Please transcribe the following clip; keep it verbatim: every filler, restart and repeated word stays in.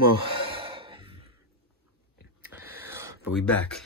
Well, but we back.